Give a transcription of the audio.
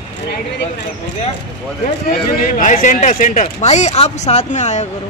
भाई centre centre. भाई आप साथ में आया करो।